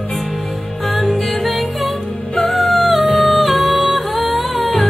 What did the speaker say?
I'm giving it all.